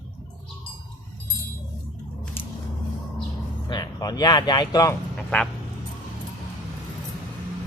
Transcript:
ขออนุญาตย้ายกล้องนะครับ